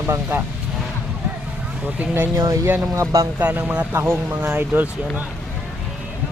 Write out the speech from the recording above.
Bangka. So tingnan nyo, yan ang mga bangka ng mga tahong, mga idols. Yan, oh.